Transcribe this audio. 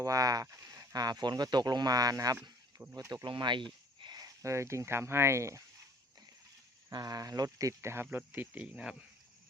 ว่า ฝนก็ตกลงมานะครับ ฝนก็ตกลงมาอีก เลยจึงทำให้ รถติดนะครับรถติดอีกนะครับ